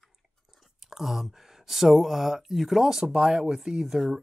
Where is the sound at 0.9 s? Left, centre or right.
Centre.